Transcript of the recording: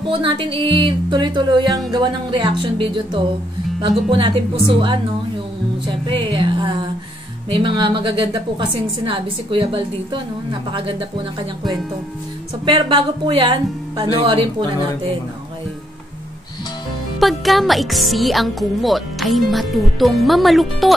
Po natin ituloy-tuloy ang gawa ng reaction video to bago po natin pusuan, no? Yung syempre, may mga magaganda po kasing sinabi si Kuya Bal dito, no? Napakaganda po ng kanyang kwento. So, pero bago po yan, panoorin po na natin. Okay. Pagka maiksi ang kumot ay matutong mamaluktot.